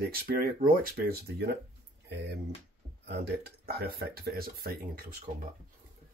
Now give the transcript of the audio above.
The raw experience of the unit and how effective it is at fighting in close combat.